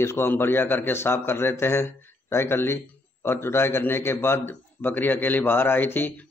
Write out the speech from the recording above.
इसको हम बढ़िया करके साफ कर लेते हैं, चुटाई कर ली। और चुटाई करने के बाद बकरी अकेली बाहर आई थी।